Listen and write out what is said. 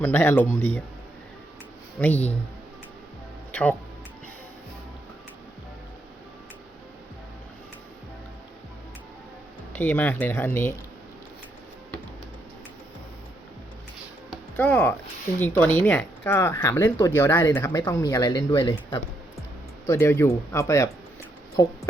มันได้อารมณ์ดี นี่ ช็อก เท่มากเลยนะครับอันนี้ ก็จริงๆตัวนี้เนี่ยก็หามาเล่นตัวเดียวได้เลยนะครับ ไม่ต้องมีอะไรเล่นด้วยเลยครับ ตัวเดียวอยู่เอาไปแบบ พก